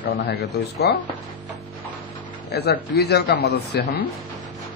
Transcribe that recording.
करना है तो इसको ऐसा ट्वीजर का मदद से हम।